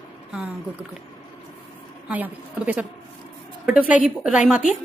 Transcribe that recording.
हाँ, good good good. हाँ, यहाँ पे करो, पेस्ट करो। बटरफ्लाई की राइम आती है?